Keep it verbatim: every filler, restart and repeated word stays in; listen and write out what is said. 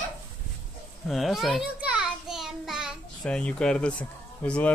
Ha, sen, Yukarıdayım ben. Sen yukarıdasın. Kuzular.